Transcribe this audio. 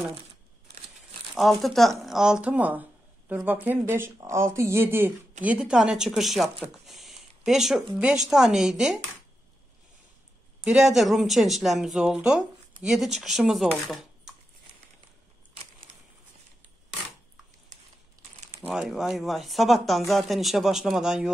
6 mı? Dur bakayım. 5, 6, 7. 7 tane çıkış yaptık. 5 taneydi. Birer de room change'lerimiz oldu. 7 çıkışımız oldu. Vay vay vay. Sabahtan zaten işe başlamadan.